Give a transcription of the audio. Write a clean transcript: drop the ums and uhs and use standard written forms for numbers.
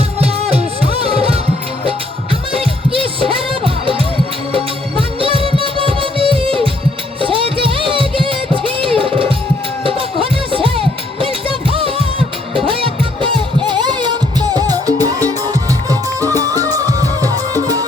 বাংলার স্বভাব, আমার কিসের অভাব? বাংলার নবাব আমি সেজে গেছি, তখন সে মীরজাফর হয়ে কাঁপে এই অন্তর।